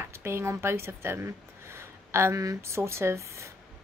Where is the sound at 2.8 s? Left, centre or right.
Right.